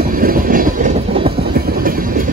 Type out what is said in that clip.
(no speech)